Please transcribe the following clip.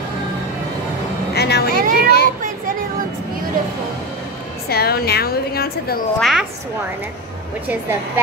And now when you click it opens and it looks beautiful. So now moving on to the last one, which is the